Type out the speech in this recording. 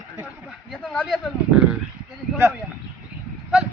येसन घालूया, चल मग. त्याचे घेऊन येऊया. चल.